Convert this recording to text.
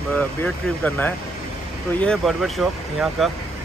Beard trim करना है। तो ये है बार्बर शॉप यहाँ का।